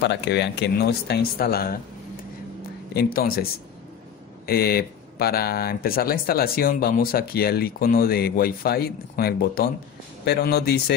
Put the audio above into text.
Para que vean que no está instalada. Entonces, para empezar la instalación vamos aquí al icono de Wi-Fi con el botón, pero nos dice